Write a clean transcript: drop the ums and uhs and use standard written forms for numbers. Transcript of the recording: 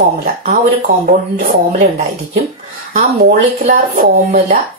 Formula, ആ ഒരു കോമ്പൗണ്ടിന്റെ formula ഉണ്ടായിരിക്കും. ആ മോളിക്കുലാർ ഫോർമുല.